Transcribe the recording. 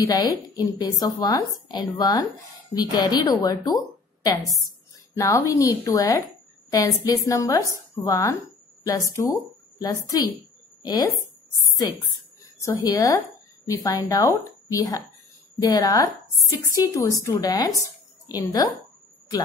Write in place of ones and 1 we carried over to tens. Now we need to add tens place numbers. 1 plus 2 plus 3 is 6. So here we find out there are 62 students in the class.